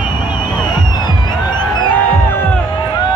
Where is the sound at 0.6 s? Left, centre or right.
Left.